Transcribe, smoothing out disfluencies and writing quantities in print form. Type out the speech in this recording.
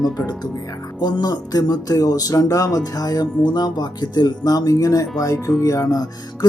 ഓർമ്മപ്പെടുത്തുകയാണ്. 1 തിമൊഥെയോസ് 2-ാം അധ്യായം 3-ാം വാക്യത്തിൽ നാം ഇങ്ങനെ വായിക്കുകയാണ്: